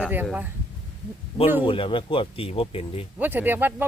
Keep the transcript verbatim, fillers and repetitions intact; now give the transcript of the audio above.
แสดงว่า บ่รู้แหล้วแม่ครัวตีบ่เป็นดิ ว่าแสดงว่า